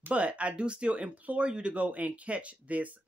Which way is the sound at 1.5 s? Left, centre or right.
Right.